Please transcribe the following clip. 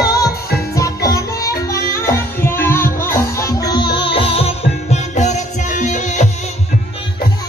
Sapone padha nandur jahe.